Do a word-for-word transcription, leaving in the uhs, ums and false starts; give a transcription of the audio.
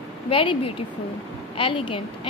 Very beautiful, elegant.